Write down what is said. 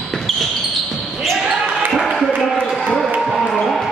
Basket number 4.